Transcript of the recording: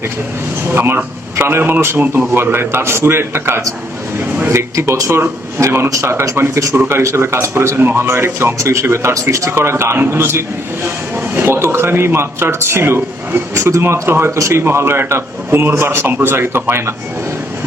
থেকে। আমার প্রাণের মানুষ হেমন্ত মুখোপাধ্যায়, তার সুরে একটা কাজ, একটি বছর যে মানুষটা আকাশবাণীতে সুরকার হিসেবে কাজ করেছেন মহালয়ের একটি অংশ হিসেবে, তার সৃষ্টি করা গানগুলো যে কতখানি মাত্রার ছিল, শুধুমাত্র হয়তো সেই মহালয়াটা পুনর্বার সম্প্রচারিত হয় না।